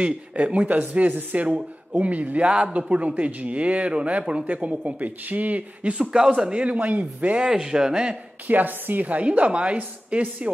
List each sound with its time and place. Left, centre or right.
0.0 s speech: right
0.7 s speech: right
2.4 s speech: right
5.9 s speech: right
7.3 s speech: centre
8.5 s speech: right